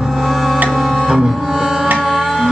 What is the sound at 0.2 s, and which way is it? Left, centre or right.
Music, centre.